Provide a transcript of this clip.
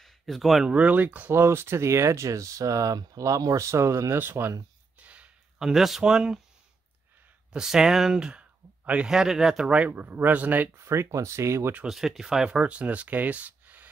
Is going really close to the edges, a lot more so than this one. On this one, the sand, I had it at the right resonate frequency, which was 55 hertz in this case.